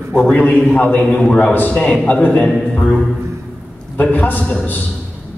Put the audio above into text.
Or really how they knew where I was staying, other than through the customs.